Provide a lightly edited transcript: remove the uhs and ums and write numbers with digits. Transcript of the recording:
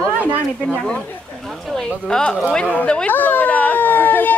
นางนี่เป็นยัง Oh, the wind blew it off.